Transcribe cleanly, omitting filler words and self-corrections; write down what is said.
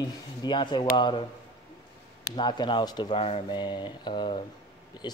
Deontay Wilder knocking out Stiverne, man. It's